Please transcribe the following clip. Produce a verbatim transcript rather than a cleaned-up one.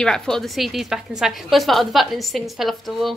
Right, put all the C Ds back inside. What's about all the Butlins things fell off the wall.